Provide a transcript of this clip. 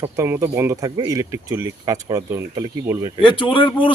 সপ্তাহ মতো বন্ধ থাকবে ইলেকট্রিক চুল্লি কাজ করার দরুন, তাহলে কি বলবেন? এ চোরের পর।